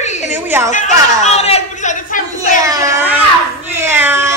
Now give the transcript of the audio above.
And then we outside. All that, the type of Yeah.